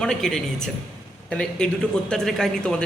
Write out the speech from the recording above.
কেড়ে নিয়েছেন। তাহলে এই দুটো অত্যাচারের কাহিনী তোমাদের।